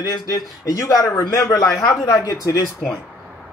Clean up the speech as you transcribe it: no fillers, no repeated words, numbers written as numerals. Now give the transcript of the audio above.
This, and you got to remember, like, how did I get to this point?